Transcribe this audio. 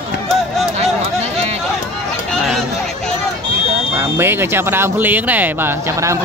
បាទ មេឃក៏ចាប់ផ្ដើមភ្លៀងដែរ បាទ ចាប់ផ្ដើម។